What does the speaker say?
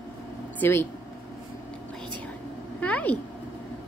Zooey, what are you doing? Hi.